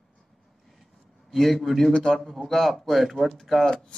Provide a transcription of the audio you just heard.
ये एक वीडियो के तौर पे होगा, आपको एटवर्थ का।